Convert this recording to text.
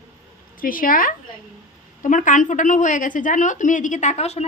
তৃষা, তোমার কান ফোটানো হয়ে গেছে জানো? তুমি এদিকে তাকাও শোনা।